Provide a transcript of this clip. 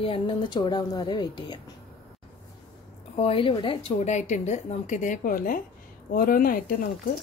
ഈ എണ്ണ ഒന്ന് ചൂടാവുന്ന വരെ വെയിറ്റ് ചെയ്യാം. ഓയിൽ ഇവിടെ ചൂടായിട്ടുണ്ട്. നമുക്കിതേപോലെ ഓരോന്നായിട്ട് നമുക്ക്